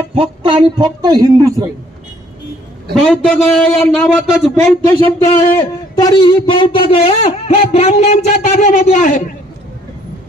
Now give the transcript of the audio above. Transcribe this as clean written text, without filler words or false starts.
फक्त आणि फक्त हिंदूच राहील. बौद्ध गया या नावातच बौद्ध शब्द आहे, तरीही बौद्ध गया हे ब्राह्मणांच्या ताब्यामध्ये आहे.